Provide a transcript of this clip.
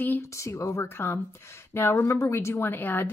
To overcome. Now remember, we do want to add